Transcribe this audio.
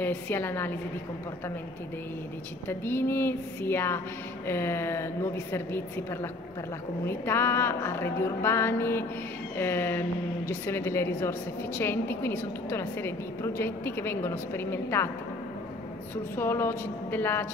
Sia l'analisi di comportamenti dei cittadini, sia nuovi servizi per la comunità, arredi urbani, gestione delle risorse efficienti. Quindi sono tutta una serie di progetti che vengono sperimentati sul suolo della